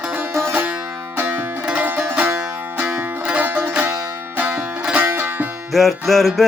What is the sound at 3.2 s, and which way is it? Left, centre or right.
Music, right.